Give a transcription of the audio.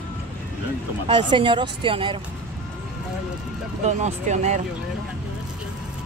Al señor ostionero. Don Ostionero.